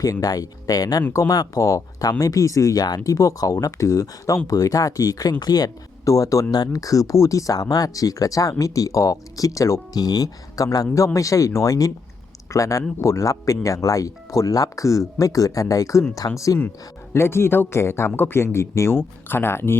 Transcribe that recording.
พียงใด แต่นั่นก็มากพอทำให้พี่ซือหยานที่พวกเขานับถือต้องเผยท่าทีเคร่งเครียด ตัวตนนั้นคือผู้ที่สามารถฉีกกระชากมิติออกคิดจะหลบหนีกำลังย่อมไม่ใช่น้อยนิด กระนั้นผลลัพธ์เป็นอย่างไร ผลลัพธ์คือไม่เกิดอันใดขึ้นทั้งสิ้น และที่เถ้าแก่ทำก็เพียงดีดนิ้ว ขณะนี้